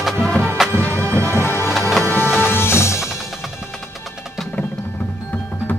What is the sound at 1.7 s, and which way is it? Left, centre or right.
Music, centre.